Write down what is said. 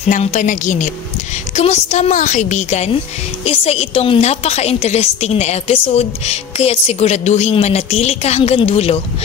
Ng panaginip. Kamusta mga kaibigan? Isa itong napaka-interesting na episode, kaya't siguraduhin manatili ka hanggang dulo.